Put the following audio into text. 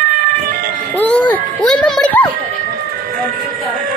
ओए मैं मर गया।